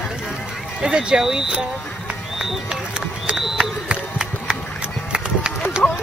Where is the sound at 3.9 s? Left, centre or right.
Right.